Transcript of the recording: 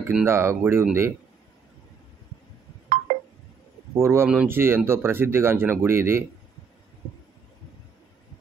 కింద గుడి ఉంది. పూర్వం నుంచి ఎంతో ప్రసిద్ధిగాంచిన గుడి ఇది.